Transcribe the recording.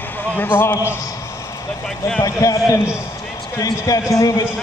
Riverhawks, led by captains James Katsiroubas.